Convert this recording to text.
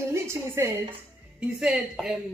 Literally said, he said,